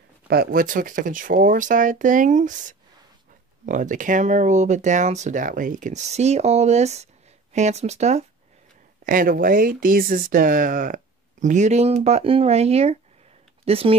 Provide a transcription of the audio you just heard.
But let's look at the controller side of things. Let the camera a little bit down so that way you can see all this handsome stuff. And away, these is the muting button right here. This